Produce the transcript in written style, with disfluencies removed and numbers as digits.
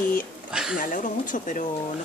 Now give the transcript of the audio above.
Y me alegro mucho, pero no.